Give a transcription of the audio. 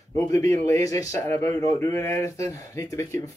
Nobody being lazy, sitting about not doing anything. Need to be keeping